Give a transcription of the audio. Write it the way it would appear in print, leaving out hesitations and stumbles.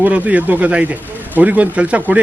ಊರದು ಎದ್ದೋಗೋದಾಗಿದೆ. ಅವ್ರಿಗೊಂದು ಕೆಲಸ ಕೊಡಿ.